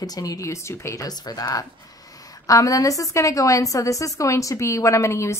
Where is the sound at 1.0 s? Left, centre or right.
Left.